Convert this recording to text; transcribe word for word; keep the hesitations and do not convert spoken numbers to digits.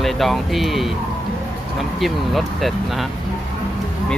เลดองที่ น้ำจิ้มรสเด็ดนะฮะ มี